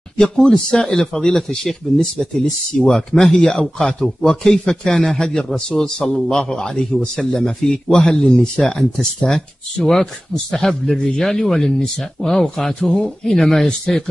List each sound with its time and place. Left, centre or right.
0.2 s a man's voice: centre
11.0 s speech: left
11.2 s a man's voice: centre